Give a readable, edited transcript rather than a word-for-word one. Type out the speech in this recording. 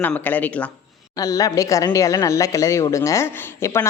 நம்ம கிளறிக்கலாம். நல்லா அப்படியே கரண்டியால் நல்லா கிளறி விடுங்க. இப்போ.